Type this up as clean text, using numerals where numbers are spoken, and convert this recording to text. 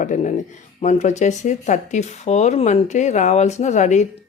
అండి. మనకి వచ్చేసి 34 మనకి రావాల్సిన రెడీ.